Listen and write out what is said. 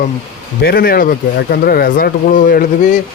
ಬೇರೆನೇ ಹೇಳ್ಬೇಕು. ಯಾಕಂದರೆ ರೆಸಾರ್ಟ್ಗಳು ಹೇಳಿದ್ವಿ.